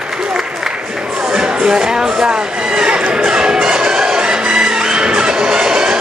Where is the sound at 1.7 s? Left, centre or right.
Centre.